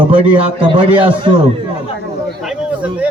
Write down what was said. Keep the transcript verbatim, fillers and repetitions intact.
कबड्डी हा कबड्डी असतो.